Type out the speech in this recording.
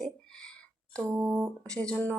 তো সেজন্য।